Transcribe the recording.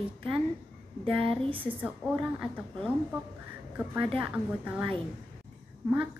Dari seseorang atau kelompok kepada anggota lain. Maka